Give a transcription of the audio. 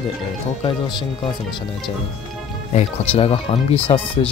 で、東海道新幹線の車内チャイム、こちらがアンビシャス。